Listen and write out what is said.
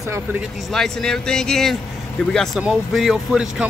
So I'm gonna get these lights and everything in. Then we got some old video footage coming.